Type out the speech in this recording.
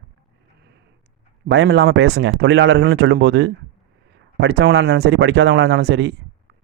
பயம் இல்லாமல் பேசுங்க. தொழிலாளர்கள்னு சொல்லும்போது படித்தவங்களாக இருந்தாலும் சரி, படிக்காதவங்களாக இருந்தாலும் சரி.